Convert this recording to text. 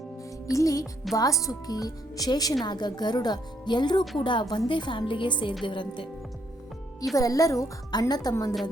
ಇಲ್ಲಿ ವಾಸುಕಿ, ಶೇಷನಾಗ, ಗರುಡ ಎಲ್ಲರೂ ಕೂಡ ಒಂದೇ ಫ್ಯಾಮಿಲಿಗೆ ಸೇರಿದವರಂತೆ. ಇವರೆಲ್ಲರೂ ಅಣ್ಣ ತಮ್ಮಂದ್ರಂತೆ.